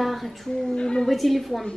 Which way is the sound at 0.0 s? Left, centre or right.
Centre.